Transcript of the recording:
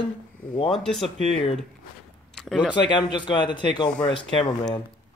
Juan disappeared. Looks like I'm just going to have to take over as cameraman.